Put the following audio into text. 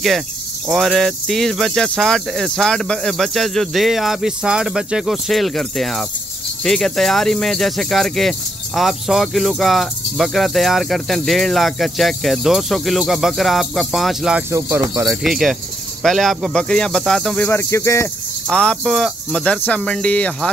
है। और 30 बच्चा 60 बच्चा जो दे आप इस 60 बच्चे को सेल करते हैं आप, ठीक है। तैयारी में जैसे करके आप 100 किलो का बकरा तैयार करते हैं, 1.5 लाख का चेक है। 200 किलो का बकरा आपका 5 लाख से ऊपर ऊपर है, ठीक है। पहले आपको बकरियां बताता हूँ व्यूअर, क्योंकि आप मदरसा मंडी।